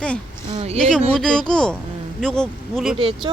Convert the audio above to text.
이렇게 얘는 묻고 요거 물이 물에.